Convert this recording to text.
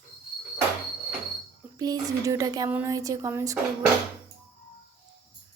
Please ভিডিওটা কেমন হয়েছে কমেন্টস করে বলো।